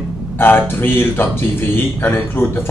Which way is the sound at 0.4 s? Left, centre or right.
Left.